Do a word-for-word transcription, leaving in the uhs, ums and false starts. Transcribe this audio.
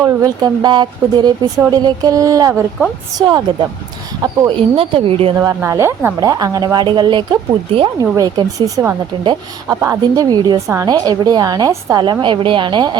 Welcome back. പുതിയൊരു എപ്പിസോഡിലേക്ക് എല്ലാവർക്കും സ്വാഗതം. അപ്പോൾ ഇന്നത്തെ വീഡിയോ എന്ന് പറഞ്ഞാൽ നമ്മുടെ അംഗനവാടികളിലേക്ക് പുതിയ ന്യൂ വേക്കൻസീസ് വന്നിട്ടുണ്ട്. അപ്പോൾ അതിന്റെ വീഡിയോസാണ്. എവിടെയാണ് സ്ഥലം, എവിടെയാണ്?